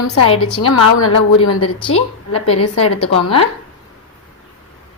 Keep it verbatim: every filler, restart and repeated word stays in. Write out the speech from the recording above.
நிமிஷம் ஆயிடுச்சுங்க. மாவு நல்லா ஊறி வந்துருச்சு. நல்லா பெருசாக எடுத்துக்கோங்க.